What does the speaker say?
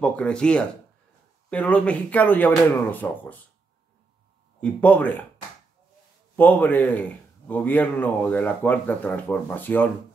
Hipocresías. Pero los mexicanos ya abrieron los ojos. Y pobre, pobre gobierno de la Cuarta Transformación.